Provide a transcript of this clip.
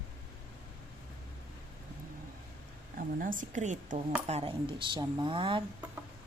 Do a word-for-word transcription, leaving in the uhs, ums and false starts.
Amo nang sikreto nga para hindi siya mag.